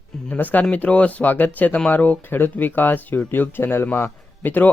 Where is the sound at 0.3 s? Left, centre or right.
Left.